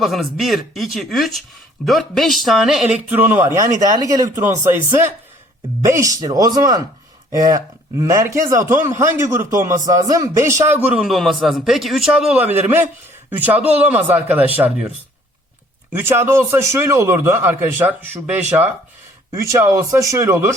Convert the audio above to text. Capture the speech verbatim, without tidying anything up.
Bakınız bir, iki, üç, dört, beş tane elektronu var. Yani değerlik elektron sayısı beştir. O zaman e, merkez atom hangi grupta olması lazım? beş A grubunda olması lazım. Peki üç A'da olabilir mi? üç A'da olamaz arkadaşlar diyoruz. üç A'da olsa şöyle olurdu arkadaşlar. Şu beş A. üç A olsa şöyle olur.